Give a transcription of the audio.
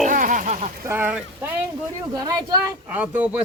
તારે. કઈ ગોળીયું ઘરાય ચોય. આ તો.